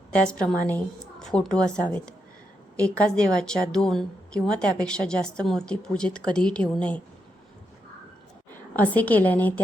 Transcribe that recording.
त्याचप्रमाणे फोटो असावेत. एकाच देवाच्या दोन किंवा त्यापेक्षा जास्त मूर्ती पूजेत कधीही ठेवू नये. असे केल्याने.